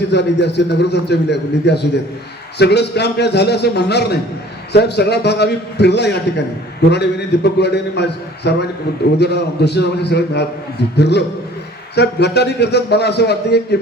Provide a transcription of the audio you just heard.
निधी असेल, नगरोत्थानचा निधी असू देत, सगळंच काम काय झालं असं म्हणणार नाही साहेब. सगळा भाग आम्ही फिरला या ठिकाणी, कुराडे, दीपक कुराडे आणि सर्वांनी उद्या जोशी साहेबांनी सगळं फिरलो साहेब. गटारी करतात, मला असं वाटतं की.